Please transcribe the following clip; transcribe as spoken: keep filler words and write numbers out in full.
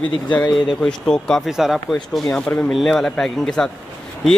भी दिख जाएगा। ये देखो स्टॉक काफ़ी सारा आपको स्टॉक यहाँ पर भी मिलने वाला है पैकिंग के साथ। ये।